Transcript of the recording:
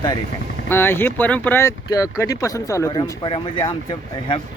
तारीख आहे. ही परंपरा कधीपासून चालू आहे तुमची? परंपरा म्हणजे आमच्या ह्या.